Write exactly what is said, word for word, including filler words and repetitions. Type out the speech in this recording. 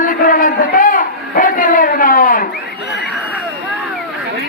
జత పోటీలో ఉన్నాయి.